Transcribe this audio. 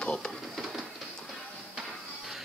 Pub.